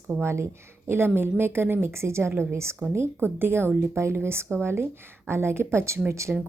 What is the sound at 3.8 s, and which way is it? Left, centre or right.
Speech, right.